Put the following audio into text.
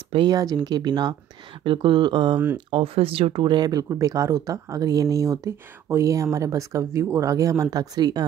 भैया, जिनके बिना बिल्कुल ऑफिस जो टूर है बिल्कुल बेकार होता अगर ये नहीं होते। और ये है हमारे बस का व्यू। और आगे हम अंताक्षरी।